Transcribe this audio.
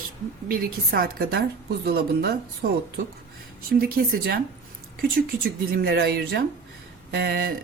1-2 saat kadar buzdolabında soğuttuk. Şimdi keseceğim. Küçük küçük dilimlere ayıracağım.